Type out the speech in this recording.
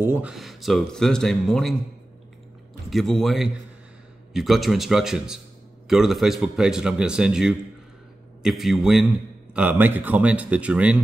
So Thursday morning giveaway, you've got your instructions. Go to the Facebook page that I'm going to send you. If you win, make a comment that you're in.